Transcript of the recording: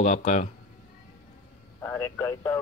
होगा आपका। अरे कैसा।